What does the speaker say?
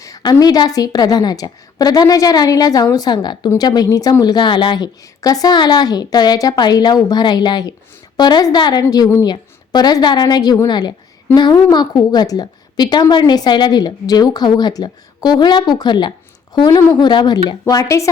आम्ही दासी प्रधानाच्या. प्रधानाच्या राणीला जाऊन सांगा, तुमच्या बहिणीचा मुलगा आला आहे. कसा आला आहे? तळ्याच्या पाळीला उभा राहिला आहे. परसदारण घेऊन या. परसदारांना घेऊन आल्या. न्हाऊ माखू घातलं, पितांबर नेसायला दिलं, जेऊ खाऊ घातलं, कोहळा पोखरला, होन मोहरा भरल्या. वाटे.